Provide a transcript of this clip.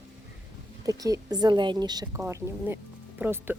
Такі зелені, шикарні. Вони просто